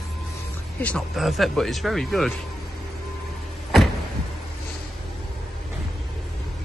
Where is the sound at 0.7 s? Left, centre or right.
Centre.